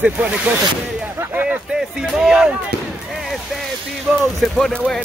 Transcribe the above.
Se pone cosa seria. Este Simón se pone bueno.